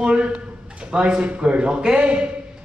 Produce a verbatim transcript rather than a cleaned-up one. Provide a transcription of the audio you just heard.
Full bicep curl, okay?